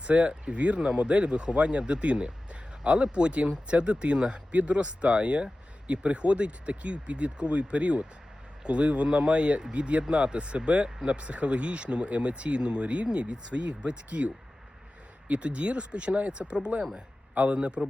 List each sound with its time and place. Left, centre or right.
0.0 s speech: right